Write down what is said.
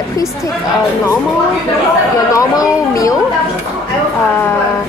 Please take your normal meal.